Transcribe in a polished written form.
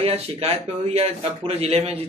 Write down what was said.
या शिकायत पे हुई या अब पूरे जिले में?